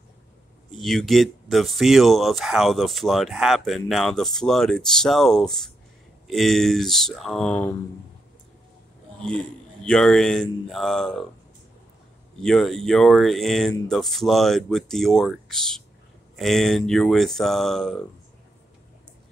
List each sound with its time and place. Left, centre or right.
0.7 s speech: centre
9.2 s speech: centre
12.4 s speech: centre